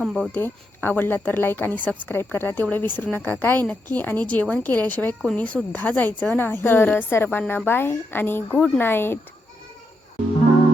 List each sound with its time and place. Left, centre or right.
0.3 s speech: left
8.5 s speech: centre
8.8 s speech: left